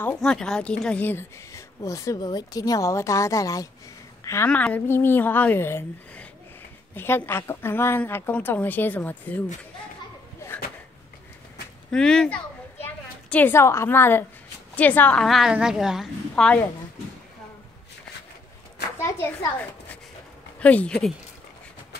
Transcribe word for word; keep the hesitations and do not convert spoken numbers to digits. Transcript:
好，欢迎来到金钻先生，我是伟伟，今天我为大家带来阿嬷的秘密花园。你看阿公、阿嬷、阿公种了些什么植物？嗯，介绍阿嬷的，介绍阿嬷的那个、啊、花园啊。要介绍了。嘿嘿。